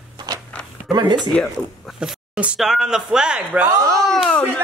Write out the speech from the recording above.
What am I missing? Yeah. The f***ing star on the flag, bro. Oh, shit,